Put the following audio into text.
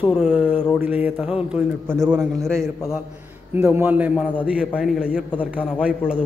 ஓசூர் ரோடிலேயே தகவல் தொழில்நுட்ப நிறுவனங்கள் நிறைய இருப்பதால் இந்த விமான நிலையமானது அதிக பயணிகளை ஈர்ப்பதற்கான வாய்ப்பு உள்ளது.